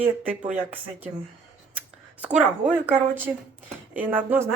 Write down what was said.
Типу як з этим, з курагою, короче. І на дно, знаєте,